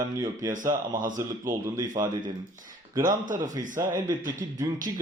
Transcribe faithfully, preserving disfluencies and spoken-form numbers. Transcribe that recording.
Piyasa ama hazırlıklı olduğunu da ifade edelim. Gram tarafı ise elbette ki dünkü